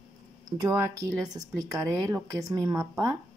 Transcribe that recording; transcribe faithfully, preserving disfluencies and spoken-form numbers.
Yo aquí les explicaré lo que es mi mapa.